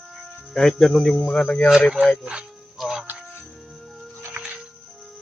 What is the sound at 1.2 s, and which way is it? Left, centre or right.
Speech, left.